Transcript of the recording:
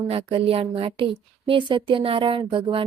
કલ્યાણ માટે મેં સત્યનારાયણ ભગવાન.